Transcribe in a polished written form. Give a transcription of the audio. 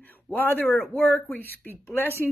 While they're at work, we speak blessings.